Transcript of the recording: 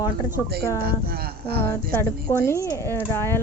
Water చుక్క తడుపుకొని రాయాలి.